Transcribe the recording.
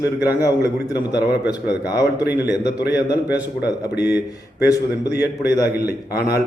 இருக்கிறாங்க, அவங்களை குறித்து நம்ம தரவாக பேசக்கூடாது. காவல்துறையில் எந்த துறையாக இருந்தாலும் பேசக்கூடாது. அப்படி பேசுவது என்பது ஏற்புடையதாக இல்லை. ஆனால்